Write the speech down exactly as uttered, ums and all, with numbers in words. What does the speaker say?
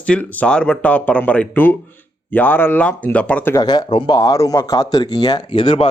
Still Sarpatta பரம்பரை two. யாரெல்லாம் இந்த படத்துக்காக ரொம்ப ஆர்வமாக காத்திருக்கீங்க, எதிர்பார்த்து.